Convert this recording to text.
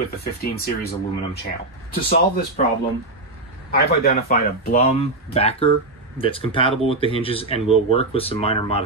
With the 15 series aluminum channel. To solve this problem, I've identified a Blum backer that's compatible with the hinges and will work with some minor